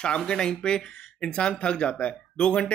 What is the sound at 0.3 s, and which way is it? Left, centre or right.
Speech, centre.